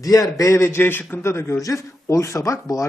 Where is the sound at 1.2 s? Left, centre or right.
Left.